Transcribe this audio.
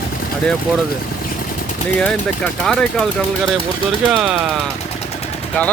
அப்படியே போகிறது. நீங்கள் இந்த காரைக்கால் கடற்கரையை பொறுத்த வரைக்கும்.